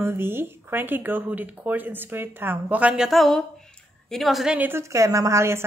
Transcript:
Movie, Cranky Girl Who Did Chores in Spirit Town. Kalau kalian nggak tahu, ini maksudnya ini tuh kayak nama alias.